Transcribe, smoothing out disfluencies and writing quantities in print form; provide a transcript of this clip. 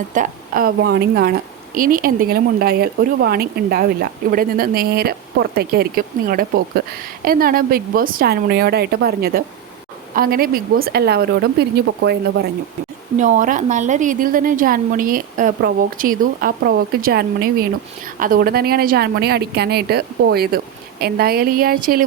Warning ആണ്. ഇനി എന്തെങ്കിലും ഉണ്ടായാൽ ഒരു വാണിംഗ് ഉണ്ടാവില്ല, ഇവിടെ നിന്ന് നേരെ പുറത്തേക്കായിരിക്കും നിങ്ങളുടെ പോക്ക് എന്നാണ് ബിഗ് ബോസ് ജാൻമണിയോടായിട്ട് പറഞ്ഞത്. അങ്ങനെ ബിഗ് ബോസ് എല്ലാവരോടും പിരിഞ്ഞു പൊക്കോ എന്ന് പറഞ്ഞു. നോറ നല്ല രീതിയിൽ തന്നെ ജാൻമണിയെ പ്രൊവോക്ക് ചെയ്തു. ആ പ്രൊവോക്കിൽ ജാൻമണി വീണു. അതുകൊണ്ട് തന്നെയാണ് ജാൻമണി അടിക്കാനായിട്ട് പോയത്. എന്തായാലും ഈ ആഴ്ചയിൽ